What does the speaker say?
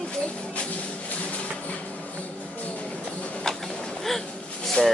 Sorry.